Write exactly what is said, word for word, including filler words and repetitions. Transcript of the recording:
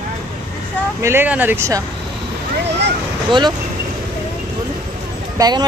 मिलेगा ना रिक्शा? बोलो बोलो। बैगन।